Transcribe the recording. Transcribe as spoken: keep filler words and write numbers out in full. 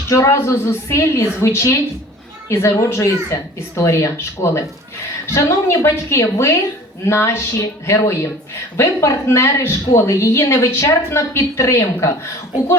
Щоразу зусиллі звучить і зароджується історія школи. Шановні батьки, ви наші герої. Ви партнери школи, її невичерпна підтримка. У